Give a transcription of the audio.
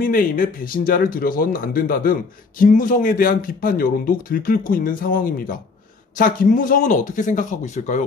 국민의힘에 배신자를 들여서는 안 된다 등 김무성에 대한 비판 여론도 들끓고 있는 상황입니다. 자, 김무성은 어떻게 생각하고 있을까요?